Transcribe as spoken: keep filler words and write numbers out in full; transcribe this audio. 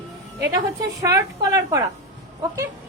এটা হচ্ছে শার্ট কলার করা, ওকে।